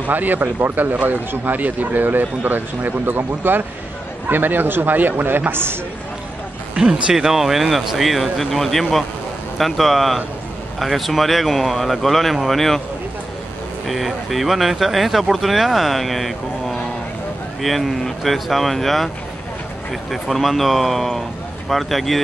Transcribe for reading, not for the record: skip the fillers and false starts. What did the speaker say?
María para el portal de Radio Jesús María, www.radiojesusmaria.com.ar. Bienvenido Jesús María una vez más. Sí, estamos viniendo seguido este último tiempo, tanto a Jesús María como a la Colonia hemos venido. Y bueno, en esta oportunidad, como bien ustedes saben ya, formando parte aquí.